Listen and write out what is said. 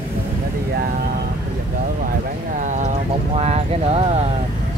Nó đi ra khu vực ở ngoài bán bông hoa cái nữa.